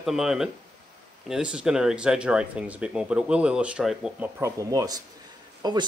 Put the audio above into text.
At the moment, now this is going to exaggerate things a bit more, but it will illustrate what my problem was. Obviously,